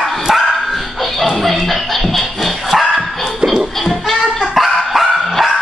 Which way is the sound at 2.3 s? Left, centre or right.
Centre.